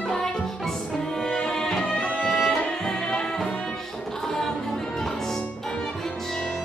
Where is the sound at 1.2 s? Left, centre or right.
Centre.